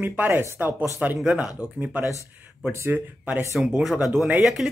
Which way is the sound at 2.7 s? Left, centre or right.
Right.